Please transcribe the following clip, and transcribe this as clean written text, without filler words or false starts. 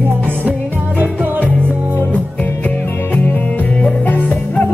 Fascinado corazón.